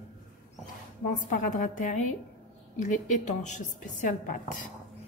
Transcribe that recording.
Bon, sparadrap تاعي il est étanche, spécial pâte.